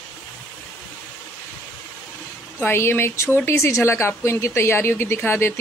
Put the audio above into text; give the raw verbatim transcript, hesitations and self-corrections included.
तो आइए मैं एक छोटी सी झलक आपको इनकी तैयारियों की दिखा देती हूँ।